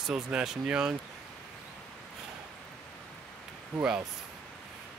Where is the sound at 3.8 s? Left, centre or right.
Right.